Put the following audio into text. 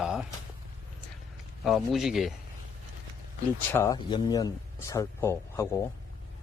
무지개 1차 옆면 살포하고.